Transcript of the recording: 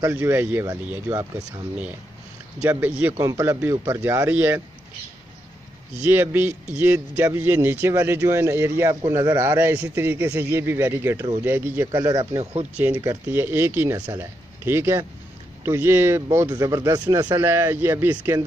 जो है ये वाली है जो आपके सामने है। जब ये कोम्पल अभी ऊपर जा रही है, ये अभी ये जब ये नीचे वाले जो है ना एरिया आपको नज़र आ रहा है, इसी तरीके से ये भी वेरीगेटर हो जाएगी। ये कलर अपने खुद चेंज करती है, एक ही नस्ल है, ठीक है। तो ये बहुत ज़बरदस्त नस्ल है। ये अभी इसके अंदर।